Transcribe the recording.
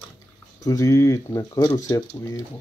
Prit, na karu sepu imo.